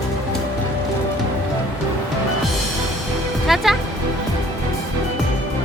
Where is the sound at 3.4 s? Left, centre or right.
Centre.